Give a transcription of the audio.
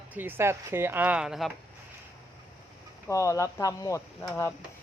TZKR นะครับ ก็รับทำหมดนะครับ